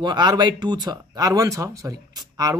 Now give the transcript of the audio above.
R by two छ, R1 छ, सरी, are.